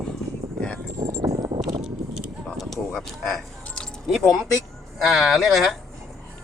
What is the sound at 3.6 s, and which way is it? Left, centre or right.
Keys jangling, centre.